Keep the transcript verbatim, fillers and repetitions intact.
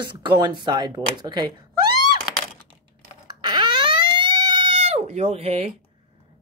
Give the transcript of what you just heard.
Just go inside, boys, okay? Ah! Ow! You okay?